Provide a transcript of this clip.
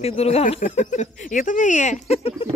दुर्गा ये तो नहीं है।